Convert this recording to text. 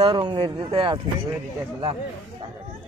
Rong ni dite athik.